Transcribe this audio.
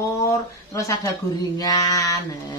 Terus ada gorengan.